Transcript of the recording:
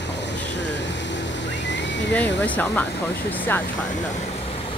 是那边有个小码头是下船的。